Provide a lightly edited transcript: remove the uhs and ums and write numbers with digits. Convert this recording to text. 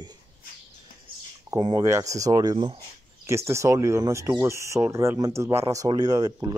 Como de accesorios, ¿no? Que esté sólido, no estuvo, realmente es barra sólida de pulgada.